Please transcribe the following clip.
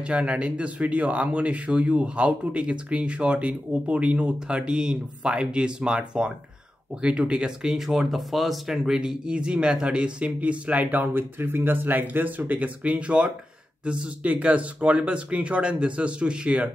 And in this video, I'm going to show you how to take a screenshot in Oppo Reno13 5G smartphone. Okay, to take a screenshot, the first and really easy method is simply slide down with three fingers like this to take a screenshot. This is take a scrollable screenshot and this is to share.